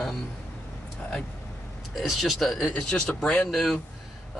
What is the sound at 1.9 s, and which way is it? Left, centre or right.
Speech, centre.